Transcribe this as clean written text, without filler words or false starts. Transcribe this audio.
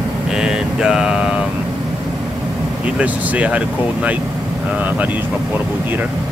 And needless to say, I had a cold night. I had to use my portable heater.